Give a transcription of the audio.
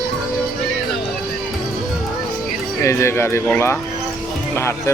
এই যে গাড়িগুলা হাঁটতে।